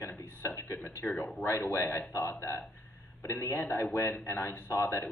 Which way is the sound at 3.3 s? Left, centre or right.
Left.